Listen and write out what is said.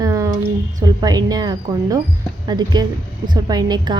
ಸ್ವಲ್ಪ ಎಣ್ಣೆ ಹಾಕ್ಕೊಂಡು ಅದಕ್ಕೆ ಸ್ವಲ್ಪ ಎಣ್ಣೆ.